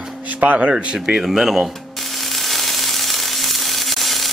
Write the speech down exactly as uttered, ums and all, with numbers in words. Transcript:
five hundred should be the minimum.